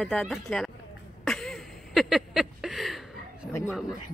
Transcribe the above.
درت لها ماما.